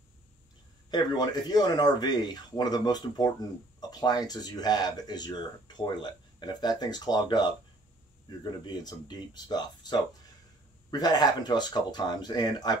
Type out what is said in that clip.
Hey everyone, if you own an RV, one of the most important appliances you have is your toilet. And if that thing's clogged up, you're going to be in some deep stuff. So we've had it happen to us a couple times, and I